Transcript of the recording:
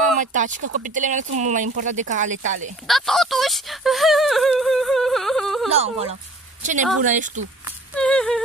Mai taci, că copitele mele sunt mult mai importante ca ale tale. Dar totuși. Da, încolo. Ce nebună ești tu.